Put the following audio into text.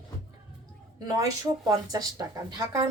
950 টাকা। ঢাকার।